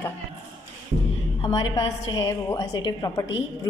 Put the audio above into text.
हमारे पास जो है वो असर्टिव प्रॉपर्टी।